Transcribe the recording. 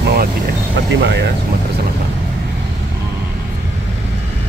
Fatmawati ya, Fatimah ya, Sumatera Selatan.